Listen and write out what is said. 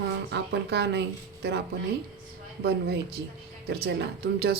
आपण का नाही, तर आपणही बनवायची. तर चला, तुमच्या.